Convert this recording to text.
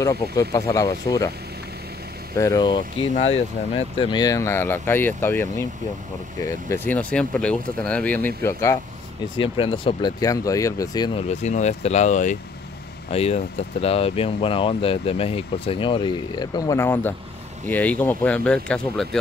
Porque hoy pasa la basura. Pero aquí nadie se mete, miren, la calle está bien limpia, porque el vecino siempre le gusta tener bien limpio acá y siempre anda sopleteando ahí el vecino de este lado ahí. Ahí donde está este lado, es bien buena onda, es de México el señor y es bien buena onda. Y ahí como pueden ver que ha sopleteado.